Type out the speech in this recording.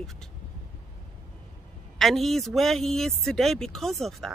And he's where he is today because of that.